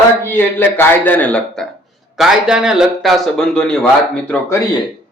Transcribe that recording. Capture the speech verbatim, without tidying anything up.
ધારાકીય એટલે કાયદાને લગતા, કાયદાને લગતા સંબંધોની વાત મિત્રો કરીએ.